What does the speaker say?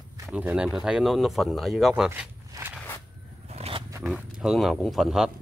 Thì anh em sẽ thấy nó phình ở dưới gốc ha. Hướng nào cũng phình hết.